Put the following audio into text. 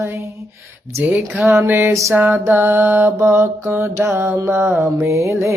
যেখানে সাদা বক ডানা মেলে।